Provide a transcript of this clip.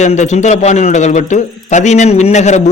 அந்த சுந்தரபாண்டியனோட கல்வெட்டு பதினெண் விண்ணகர.